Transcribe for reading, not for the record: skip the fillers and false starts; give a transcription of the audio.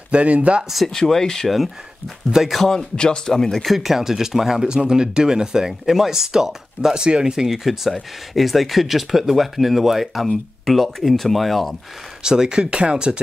Then in that situation, they can't just, I mean, they could counter just to my hand, but it's not going to do anything. It might stop. That's the only thing you could say, is they could just put the weapon in the way and block into my arm. So they could counter to